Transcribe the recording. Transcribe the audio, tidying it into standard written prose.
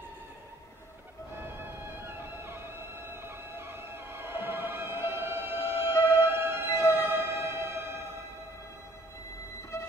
(no speech)